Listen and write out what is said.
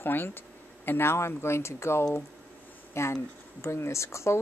Point, and now I'm going to go and bring this close.